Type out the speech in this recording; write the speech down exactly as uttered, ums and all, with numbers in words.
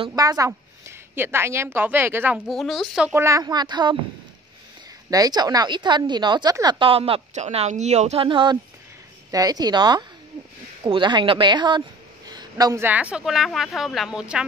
Ba dòng. Hiện tại nhà em có về cái dòng vũ nữ sô cô la hoa thơm. Đấy, chậu nào ít thân thì nó rất là to mập, chậu nào nhiều thân hơn đấy thì nó củ giả hành nó bé hơn. Đồng giá sô cô la hoa thơm là một trăm.